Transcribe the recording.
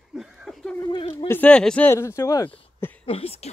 I don't know where it went. It's there, it's there. Does it still work? It's